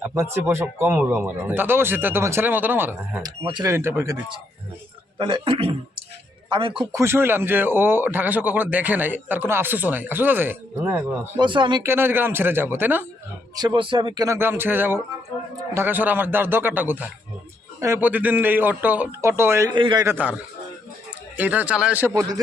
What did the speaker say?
আপনার চেয়ে বয়স কম হবে আমার অনেক। তা তো অবশ্যই, তা তোমার ছেলের মতন আমার। হ্যাঁ। আমার ছেলে ইন্টার পরীক্ষা দিচ্ছে। তাহলে আমি খুব খুশি হইলাম যে ও ঢাকা শহর কখনো দেখে নাই, তার কোনো আফসোসও নাই। আফসোস আছে? না, কোনো অসুবিধা বলছে আমি কেন গ্রাম ছেড়ে যাবো, তাই না? সে বলছে আমি কেন গ্রাম ছেড়ে যাব, ঢাকা শহর আমার দরকারটা কোথায়? আমি প্রতিদিন এই অটো এই গাড়িটা তার, এটা চালায় সে প্রতিদিন।